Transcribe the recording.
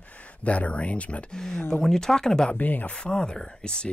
that arrangement. Yeah. But when you're talking about being a father, you see,